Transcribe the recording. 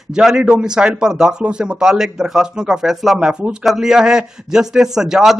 जाली डोमिसाइल पर दाखिलों से मुतालिक दरखास्तों का फैसला महफूज कर लिया है। जस्टिस सज्जाद